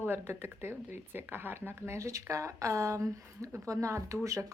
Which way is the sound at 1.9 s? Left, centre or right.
Right.